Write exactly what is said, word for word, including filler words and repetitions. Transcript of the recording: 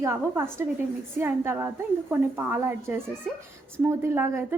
కావు. ఫస్ట్ వీటిని మిక్సీ అయిన తర్వాత ఇంకా కొన్ని పాలు యాడ్ చేసేసి స్మూతీ లాగా అయితే.